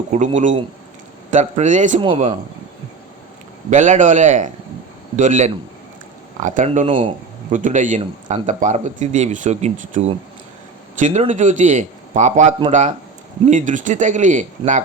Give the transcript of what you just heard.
కుడుములు తత్ప్రదేశము బెల్లడోలే దొర్లెను. అతండును మృతుడయ్యను. అంత పార్వతీదేవి శోకించుచు చంద్రుని చూచి, పాపాత్ముడా, నీ దృష్టి తగిలి నా